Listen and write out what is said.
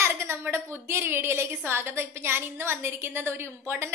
എല്ലാവർക്കും നമ്മുടെ പുതിയൊരു വീഡിയോയിലേക്ക് സ്വാഗതം. ഇപ്പൊ ഞാൻ ഇന്ന് വന്നിരിക്കുന്നത് ഒരു ഇമ്പോർട്ടന്റ്